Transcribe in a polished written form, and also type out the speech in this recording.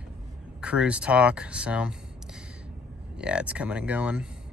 Cruise talk, so yeah, it's coming and going.